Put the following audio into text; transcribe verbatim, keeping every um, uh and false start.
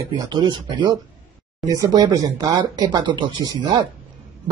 Respiratorio superior. También se puede presentar hepatotoxicidad.